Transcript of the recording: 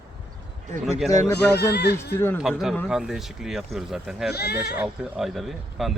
Erkeklerini bazen değiştiriyorsunuz değil mi bunu? Tabii kan değişikliği yapıyoruz zaten. Her 5-6 ayda bir kan.